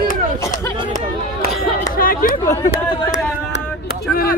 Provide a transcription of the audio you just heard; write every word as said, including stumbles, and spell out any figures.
Şarkı yok mu?